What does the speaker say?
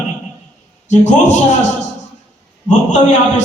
જે ખૂબ સરસ વક્તવ્ય આપે.